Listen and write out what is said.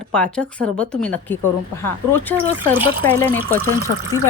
पाचक सरबत तुम्ही नक्की करून पहा. रोजच्या रोज सरबत प्यायल्याने पचनशक्ती.